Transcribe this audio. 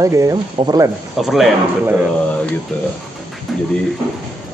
Gayanya Overland. Overland, betul gitu. Jadi.